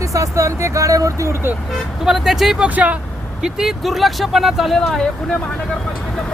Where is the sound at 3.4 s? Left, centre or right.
Centre.